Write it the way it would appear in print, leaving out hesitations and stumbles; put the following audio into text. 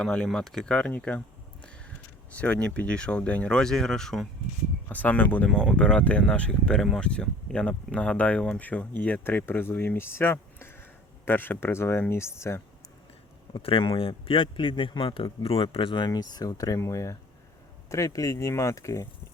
Каналі Матки Карніка. Сьогодні підійшов день розіграшу, а саме будемо обирати наших переможців. Я нагадаю вам, що є три призові місця. Перше призове місце отримує 5 плідних маток, друге призове місце отримує 3 плідні матки.